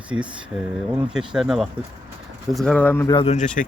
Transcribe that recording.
Onun keçilerine baktık. Izgaralarını biraz önce çektik.